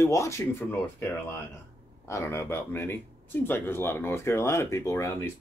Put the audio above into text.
Watching from North Carolina. I don't know about many. Seems like there's a lot of North Carolina people around these.